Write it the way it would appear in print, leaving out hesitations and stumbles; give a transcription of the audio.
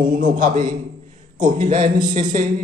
মৌনভাবে কহিলেন শেষে।